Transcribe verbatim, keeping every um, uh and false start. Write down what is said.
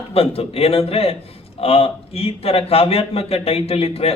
ಬಂತು ಏನಂದ್ರೆ, ಆ, ಈ ತರ ಕಾವ್ಯಾತ್ಮಕ ಟೈಟಲ್ ಇಟ್ರೆ.